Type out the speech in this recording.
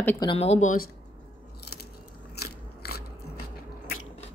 Lapit ko nang maubos.